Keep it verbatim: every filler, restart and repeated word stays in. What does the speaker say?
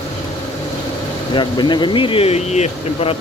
Якби не вимірюю її температуру.